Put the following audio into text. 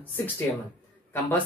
60 mm. Compass.